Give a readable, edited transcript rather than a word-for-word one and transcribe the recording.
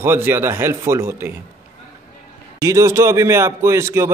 बहुत ज़्यादा हेल्पफुल होते हैं। जी दोस्तों, अभी मैं आपको इसके ऊपर।